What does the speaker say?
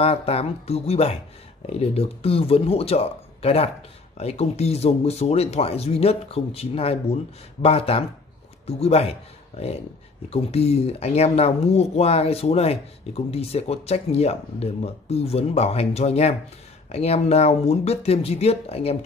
38 tứ quý 7 để được tư vấn hỗ trợ cài đặt. Đấy, công ty dùng cái số điện thoại duy nhất 0924 38 tứ quý 7. Đấy, thì công ty anh em nào mua qua cái số này thì công ty sẽ có trách nhiệm để mà tư vấn bảo hành cho anh em. Anh em nào muốn biết thêm chi tiết, anh em.